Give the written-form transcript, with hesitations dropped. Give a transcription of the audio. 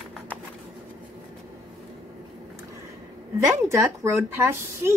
Then Duck rode past C.